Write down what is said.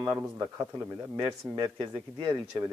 Başkanlarımızın da katılımıyla Mersin merkezdeki diğer ilçe